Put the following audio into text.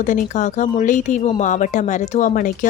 பரிசோதனைக்காக முல்லைத்தீவு மாவட்ட மருத்துவமனைக்கு